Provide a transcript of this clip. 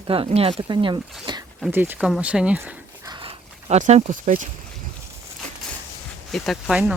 Ні, тепер ні. Андрійчика в машині. Арсенко спить. І так файно.